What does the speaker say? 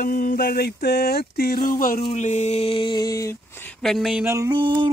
வந்தழைத்த திருவருளே. வெண்ணை நல்லூர்.